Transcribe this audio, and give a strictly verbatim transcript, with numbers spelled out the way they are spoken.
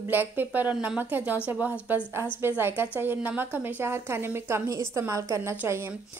Black pepper और नमक है जो से वो हस्ब ज़ायका चाहिए। नमक हमेशा हर खाने में कम ही इस्तेमाल करना चाहिए।